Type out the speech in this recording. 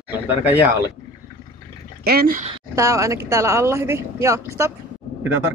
Mä en ainakaan jää alle. En. Tää on ainakin täällä alla hyvin. Joo, stop. Pitää.